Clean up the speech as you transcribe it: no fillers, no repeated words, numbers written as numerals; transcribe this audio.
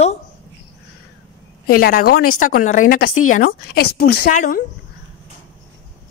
El Aragón está con la reina Castilla, ¿no? Expulsaron.